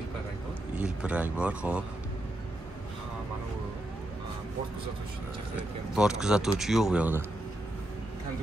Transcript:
Yilpirak bor. Yilpirak bor, xo'p. Mana bu bort kuzatuvchini chaqirayotgan. Bort kuzatuvchi yo'q bu yoqda.